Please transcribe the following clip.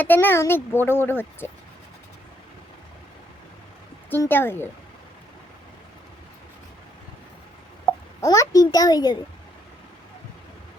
না অনেক বড় বড় হচ্ছে। তিনটা হয়ে যাবে। আমার তিনটা হয়ে যাবে।